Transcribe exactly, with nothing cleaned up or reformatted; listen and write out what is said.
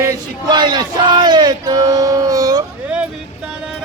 शिकवायला शाळेत.